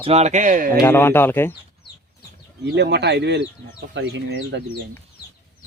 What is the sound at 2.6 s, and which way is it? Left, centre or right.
Speech, right.